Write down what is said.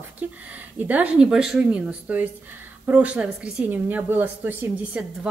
И даже небольшой минус. То есть прошлое воскресенье у меня было 172